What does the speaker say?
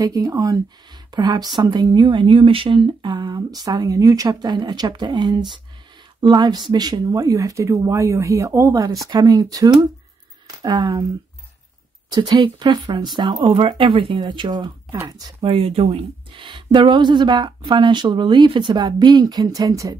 Taking on perhaps something new, a new mission, starting a new chapter, and a chapter ends. Life's mission, what you have to do, why you're here, all that is coming to take preference now over everything that you're at, where you're doing. The rose is about financial relief. It's about being contented.